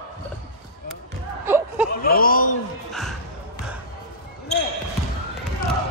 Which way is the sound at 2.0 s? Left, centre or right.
Left.